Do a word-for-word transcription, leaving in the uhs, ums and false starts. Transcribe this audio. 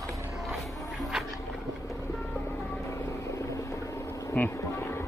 Hmm.